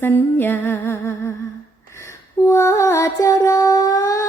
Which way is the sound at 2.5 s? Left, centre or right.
Left.